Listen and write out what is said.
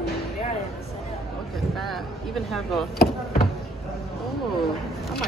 Look at that. Even have a, oh, I might.